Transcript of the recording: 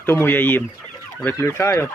Тому я її виключаю.